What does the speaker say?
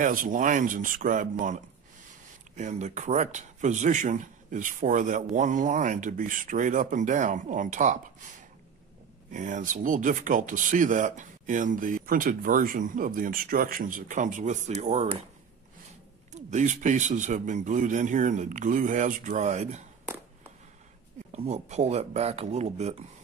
Has lines inscribed on it, and the correct position is for that one line to be straight up and down on top. And it's a little difficult to see that in the printed version of the instructions that comes with the orrery. These pieces have been glued in here and the glue has dried. I'm going to pull that back a little bit.